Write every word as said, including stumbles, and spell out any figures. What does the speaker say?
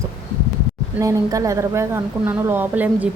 నేను ఇంకా leather bag అనుకున్నాను, లోపలేం జిప్.